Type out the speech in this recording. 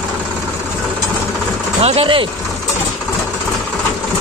कहाँ कर रहे?